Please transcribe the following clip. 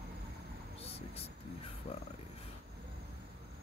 65.